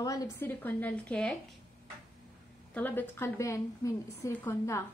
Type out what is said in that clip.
قوالب سيليكون للكيك، طلبت قلبين من السيليكون.